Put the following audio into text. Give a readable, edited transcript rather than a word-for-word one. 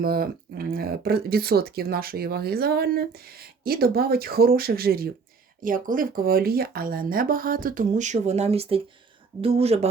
відсотків нашої ваги загальної і додати хороших жирів, як оливкова олія, але не багато, тому що вона містить дуже багато.